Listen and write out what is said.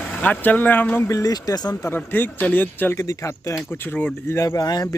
आज चल रहे हैं हम लोग बिल्ली स्टेशन तरफ, ठीक। चलिए चल के दिखाते हैं कुछ रोड। इधर आए हैं।